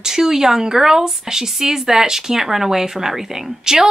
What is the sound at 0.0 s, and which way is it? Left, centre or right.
Speech, centre.